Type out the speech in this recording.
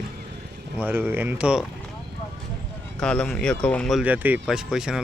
వారు ఎంతో కాలం ఈ యొక్క ఒంగోలు జాతి పశు పోషణ.